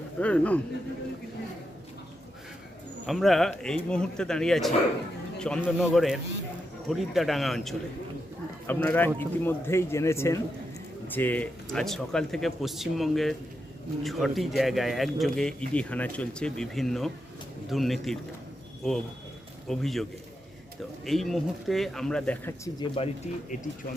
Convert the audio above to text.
আমরা এই মুহূর্তে দাঁড়িয়ে আছি চন্দননগরের হরিদ্দাডাঙ্গা অঞ্চলে। আপনারা ইতিমধ্যেই জেনেছেন যে আজ সকাল থেকে পশ্চিমবঙ্গের 6টি জায়গায় একযোগে ইডি হানা চলছে বিভিন্ন দুর্নীতির অভিযোগে। তো এই মুহূর্তে আমরা দেখাচ্ছি যে বাড়িটি, এটি।